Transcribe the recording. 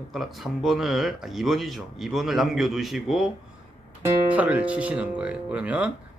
손가락 3번을, 2번이죠. 2번을 남겨두시고 8을 치시는 거예요. 그러면